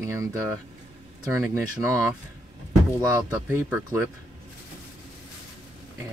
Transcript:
And turn ignition off, pull out the paper clip.